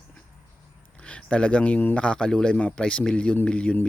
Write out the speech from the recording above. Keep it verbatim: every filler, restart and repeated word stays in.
Talagang yung nakakalula yung mga price, million, million,